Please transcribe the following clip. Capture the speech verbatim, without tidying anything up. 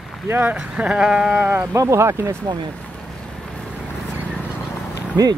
E a, a bambu rack nesse momento. Mídia.